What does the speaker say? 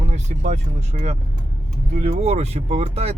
Вони всі бачили, що я йду ліворуч і повертайте.